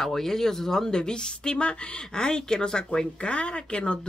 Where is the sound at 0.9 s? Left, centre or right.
Left.